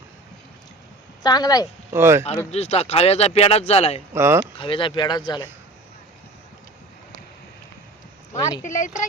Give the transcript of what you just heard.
चांगला आहे. होय. अरे दुसरा खाव्याचा पेडाच झालाय. हा. खाव्याचा पेडाच झालाय. वहिनी.